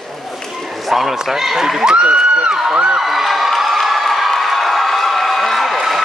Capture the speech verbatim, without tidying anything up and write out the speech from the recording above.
Is the song gonna start? Dude, just put the, put the phone up and just like. I don't get it.